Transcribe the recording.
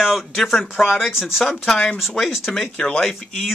Out different products and sometimes ways to make your life easier.